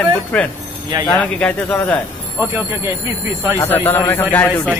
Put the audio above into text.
Good friend. Yeah. তাহলে কি গাড়িতে চড়া যায়? Okay, please, please, sorry, sorry, তাহলে আমরা এখন গাড়িতে উঠি।